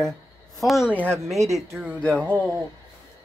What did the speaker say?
Finally have made it through the whole.